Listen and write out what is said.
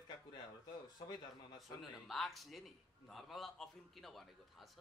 का कुराहरू त सबै धर्ममा छन्। सुन्नु न, मार्क्सले नि धर्मलाई अफिम किन भनेको थाहा छ?